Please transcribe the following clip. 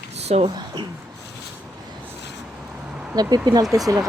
So, nagpipinalty sila.